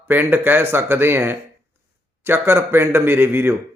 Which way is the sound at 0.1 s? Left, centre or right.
Right.